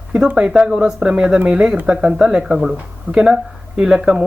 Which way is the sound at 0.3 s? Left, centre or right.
Centre.